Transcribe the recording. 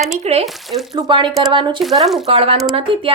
નીકળે એટલું પાણી કરવાનું છે ગરમ, ઉકાળવાનું નથી.